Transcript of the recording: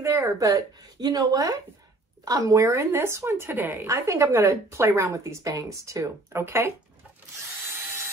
There, but you know what? I'm wearing this one today. I think I'm gonna play around with these bangs too, okay?